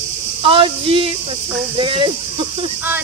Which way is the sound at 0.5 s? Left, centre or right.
Centre.